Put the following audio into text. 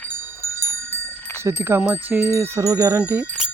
शेतीकामाची सर्व गॅरंटी.